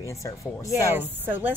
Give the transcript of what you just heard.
Insert for. Yes, so let's